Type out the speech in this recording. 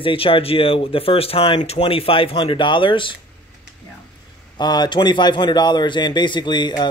They charge you the first time $2,500. Yeah. $2,500, and basically